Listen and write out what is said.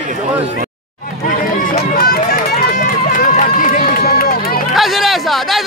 Dai Teresa, dai.